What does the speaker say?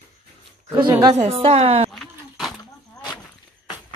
Cứ dừng có thể xa.